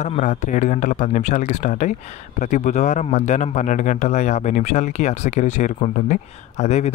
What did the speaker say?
రాత్రి 7:10 స్టార్ట్ అయ్యి ప్రతి బుధవారం మధ్యాహ్నం 12:50 అరసకెరే చేరుకుంటుంది. అదేవిధంగా.